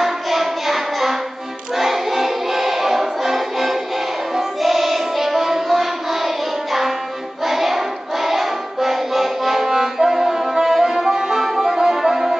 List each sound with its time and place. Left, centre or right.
0.0 s music: centre
7.4 s child singing: centre
11.1 s music: centre